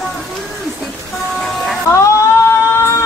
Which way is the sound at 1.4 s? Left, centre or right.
Centre.